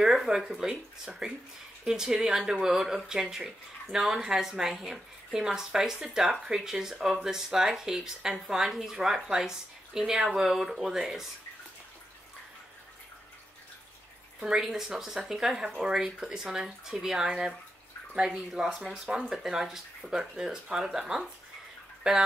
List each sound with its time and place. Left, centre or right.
0.0 s speech: centre
14.4 s speech: centre
18.5 s speech: centre